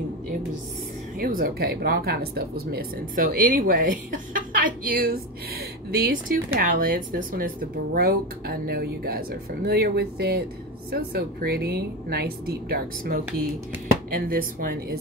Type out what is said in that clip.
It was okay, but all kind of stuff was missing. So anyway, I used these two palettes. This one is the Baroque. I know you guys are familiar with it. So, so pretty. Nice, deep, dark, smoky. And this one is